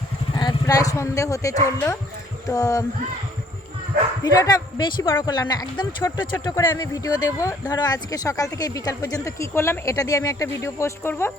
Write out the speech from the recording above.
প্রায় সন্ধে হতে চললো। তো ভিডিওটা বেশি বড় করলাম না, একদম ছোট্ট ছোট্ট করে আমি ভিডিও দেব। ধরো আজকে সকাল থেকে বিকাল পর্যন্ত কি করলাম এটা দিয়ে আমি একটা ভিডিও পোস্ট করব।